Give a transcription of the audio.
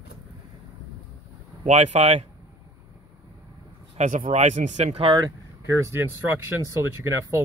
Wi-Fi, has a Verizon SIM card. Here's the instructions so that you can have full